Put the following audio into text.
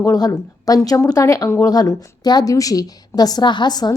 घालून, पंचामृताने आंघोळ घालून त्या दिवशी दसरा हा सण.